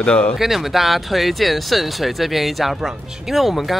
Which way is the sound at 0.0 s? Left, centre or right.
Centre.